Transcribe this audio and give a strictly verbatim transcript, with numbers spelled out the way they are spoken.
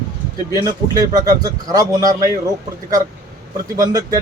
ते बेणं कुठल्याही प्रकारचं खराब होणार नाही. रोगप्रतिकार प्रतिबंधक त्या.